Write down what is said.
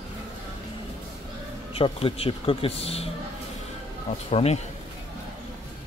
Chocolate chip cookies, not for me.